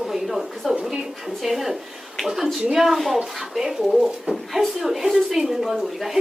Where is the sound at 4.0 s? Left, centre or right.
Right.